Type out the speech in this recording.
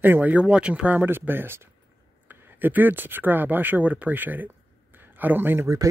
Anyway, you're watching Primerus Best. If you'd subscribe, I sure would appreciate it. I don't mean to repeat